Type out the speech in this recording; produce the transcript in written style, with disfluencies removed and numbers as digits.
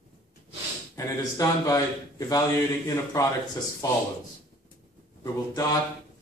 And it is done by evaluating inner products as follows. We will dot